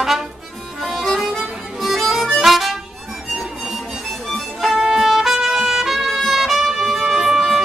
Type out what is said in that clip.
(no speech)